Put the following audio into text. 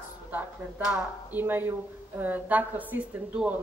Dakle, da imaju takav sistem dualnog.